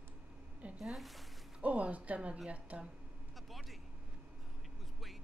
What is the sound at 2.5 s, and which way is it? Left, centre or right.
Speech, right.